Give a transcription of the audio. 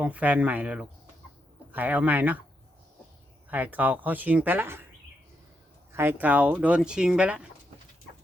ของแฟนใหม่เลยลูก ไข่เอาใหม่เนาะ ไข่เก่าเขาชิงไปละ ไข่เก่าโดนชิงไปละ